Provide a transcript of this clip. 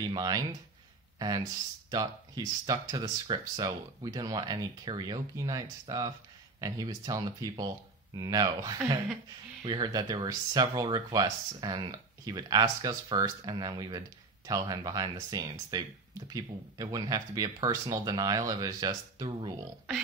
Mind, and he stuck to the script. So we didn't want any karaoke night stuff, and he was telling the people, no. We heard that there were several requests, and he would ask us first, and then we would tell him behind the scenes. The people, it wouldn't have to be a personal denial, it was just the rule.